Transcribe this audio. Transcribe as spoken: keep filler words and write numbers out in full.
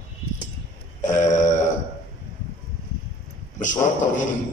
آه، مشوار طويل.